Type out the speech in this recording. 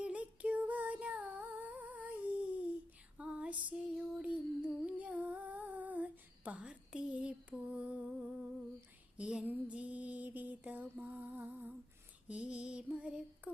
വിളിക്കുവാനായി ആശയോടിന്നു ഞാൻ പാർത്തിരിപ്പു. എൻ ജീവിതമാം ഈ മരക്കു.